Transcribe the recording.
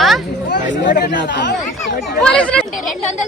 పోలీసులు. 200.